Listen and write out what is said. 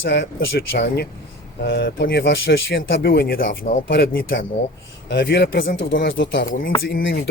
Życzeń, ponieważ święta były niedawno, parę dni temu. Wiele prezentów do nas dotarło, między innymi.